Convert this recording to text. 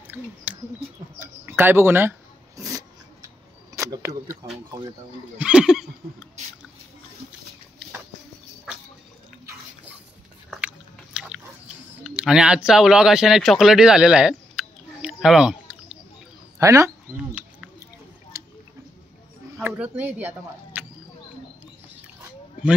काय बघू ना. गपचूप गपचूप खाऊ खाऊ येतात. आणि आजचा व्लॉग अशाने चॉकलेटी झालेला आहे. हा बघा, है ना? आवरत नाही ती आता मला.